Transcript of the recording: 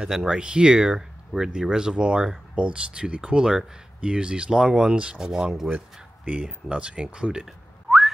And then right here, where the reservoir bolts to the cooler, you use these long ones along with the nuts included.